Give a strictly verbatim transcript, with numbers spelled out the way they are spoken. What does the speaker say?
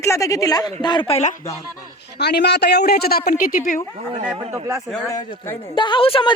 तर कितीला? दहा रुपयाला. आणि मग आता एवढ्या ह्याच्यात आपण किती पिऊ? नाही, पण तो ग्लास. दहा.